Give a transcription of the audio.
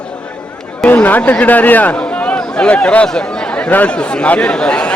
நாட்டு கிடாரியா? நல்ல cross. Cross. நாட்டு கிராஸ்.